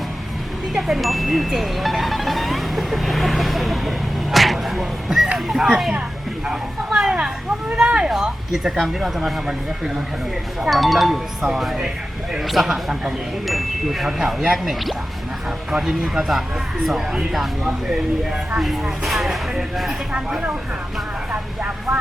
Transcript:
ที่จะเป็นม็อกดีเจเนี่ย ทำไมอ่ะ ทำไมอ่ะว่าไม่ได้เหรอ กิจกรรมที่เราจะมาทำวันนี้ก็คือยิงธนูนะครับตอนนี้เราอยู่ซอย สหการประมงอยู่แถวแถวๆแยกเหม่งจ๋ายนะครับ ก็ที่นี่ก็จะสอนการเรียนยิงธนู ใช่ใช่ใช่เป็นกิจกรรมที่เราหามากันยามว่าง